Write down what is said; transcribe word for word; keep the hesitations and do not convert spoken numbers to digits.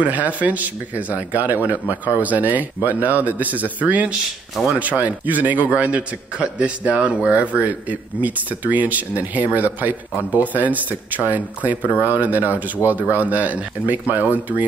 And a half inch because I got it when it, my car was N A. But now that this is a three inch, I want to try and use an angle grinder to cut this down wherever it, it meets to three inch, and then hammer the pipe on both ends to try and clamp it around, and then I'll just weld around that and, and make my own three